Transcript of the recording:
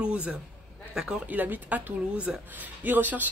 Toulouse. D'accord? Il habite à Toulouse. Il recherche.